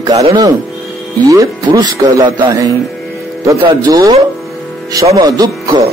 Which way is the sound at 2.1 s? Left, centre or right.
Right.